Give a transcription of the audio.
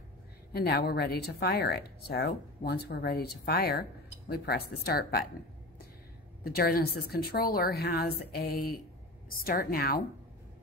And now we're ready to fire it. So once we're ready to fire, we press the start button. The Genesis controller has a start now.